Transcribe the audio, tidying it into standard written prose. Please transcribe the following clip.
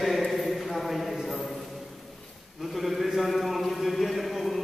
Et du travail des hommes. Nous te le présentons, qu'il devienne pour nous.